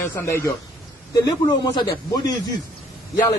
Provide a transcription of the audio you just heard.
Sa ndeyjoor te lépp loo mos a def, boo dee juge, Yàlla.